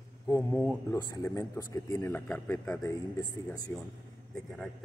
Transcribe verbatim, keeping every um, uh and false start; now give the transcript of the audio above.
Como los elementos que tiene la carpeta de investigación de carácter.